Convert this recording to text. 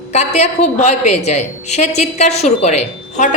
কাতিয়া খুব ভয় পেয়ে যায়। সে চিৎকার শুরু করে। হঠাৎ।